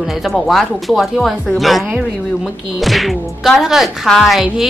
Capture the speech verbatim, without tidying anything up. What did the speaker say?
ไหนจะบอกว่าทุกตัวที่ออยซื้อมาให้รีวิวเมื่อกี้ไปดู ก็ถ้าเกิดใครที่